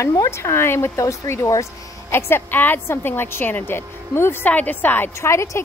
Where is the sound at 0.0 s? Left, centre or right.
Left.